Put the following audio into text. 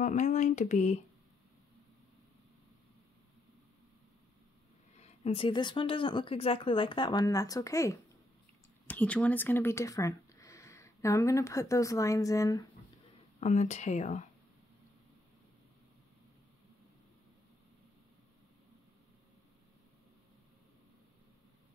I want my line to be. And see, this one doesn't look exactly like that one, and that's okay. Each one is going to be different. Now I'm going to put those lines in on the tail.